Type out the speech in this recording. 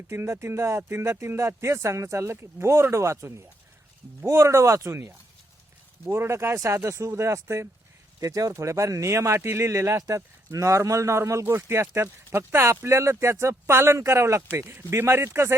तीनदा तीनदा तीनदा तीनदा तेच सांगणं चाललं की बोर्ड वाचून या, बोर्ड वाचून या. बोर्ड काय साधं सुद्धा असतंय, त्याच्यावर थोडेफार नियम अटी लिहिलेल्या असतात, नॉर्मल नॉर्मल गोष्टी असतात, फक्त आपल्याला त्याचं पालन करावं लागतंय. बिमारीत कसं आहे?